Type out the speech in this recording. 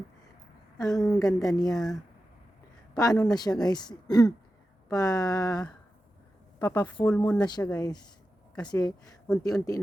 Ang ganda niya. Paano na siya, guys? Papa full moon na siya, guys. Kasi unti-unti.